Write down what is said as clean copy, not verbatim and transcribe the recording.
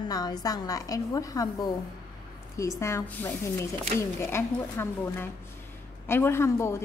Nói rằng là Edward Humble thì sao? Vậy thì mình sẽ tìm cái Edward Humble này. Edward Humble.